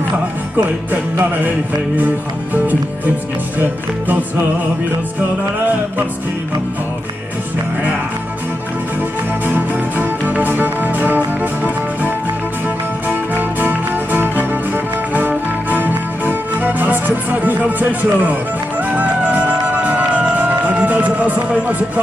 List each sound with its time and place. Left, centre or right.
0.9 s music: right
2.0 s speech: right
9.5 s music: right
13.1 s music: right